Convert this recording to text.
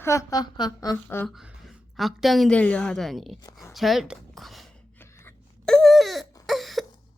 하하하하하. 악당이 되려 하다니. 잘.